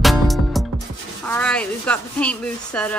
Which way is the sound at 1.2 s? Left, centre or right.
Centre.